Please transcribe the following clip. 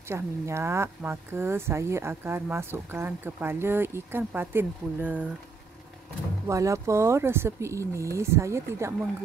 Pecah minyak, maka saya akan masukkan kepala ikan patin pula. Walaupun resepi ini saya tidak